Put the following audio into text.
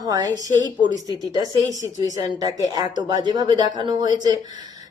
হয় সেই পরিস্থিতিটা, সেই সিচুয়েশনটাকে এত বাজেভাবে দেখানো হয়েছে।